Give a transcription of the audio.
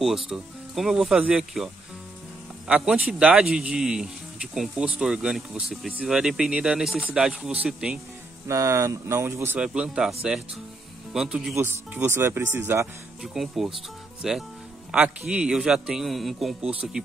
Composto. Como eu vou fazer aqui, ó. A quantidade de composto orgânico que você precisa vai depender da necessidade que você tem na onde você vai plantar, certo? Quanto que você vai precisar de composto, certo? Aqui eu já tenho um composto aqui.